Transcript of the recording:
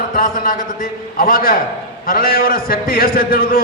ತ್ರಾಸನ್ನಾಗತೈತಿ. ಅವಾಗ ಹರಳೆಯವರ ಶಕ್ತಿ ಎಷ್ಟು ಐತಿ ಅನ್ನೋದು.